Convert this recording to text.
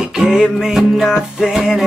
You gave me nothing.